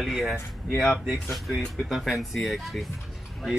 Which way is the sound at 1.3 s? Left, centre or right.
Centre.